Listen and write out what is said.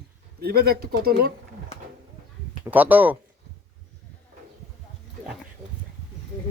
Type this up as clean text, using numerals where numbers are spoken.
এবার দেখ তো কত নোট। কত?